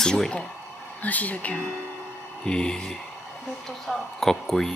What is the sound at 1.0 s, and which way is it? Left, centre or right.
Speech, left.